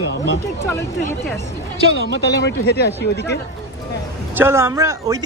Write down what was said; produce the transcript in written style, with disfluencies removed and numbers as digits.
চলো একটু হেঁটে আসি। চলো আম্মা, তাহলে আমরা একটু হেঁটে আসি ওইদিকে। চলো আমরা ওই।